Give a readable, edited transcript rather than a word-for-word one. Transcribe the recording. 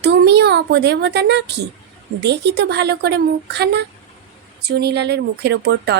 তুমিও অপদেবতা নাকি? দেখি তো ভালো করে মুখখানা। চুনিলালের মুখের ওপর